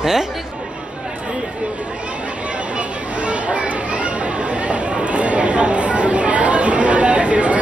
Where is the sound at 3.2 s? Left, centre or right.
Right.